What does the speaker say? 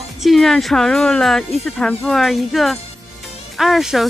竟然闯入了伊斯坦布尔一个二手。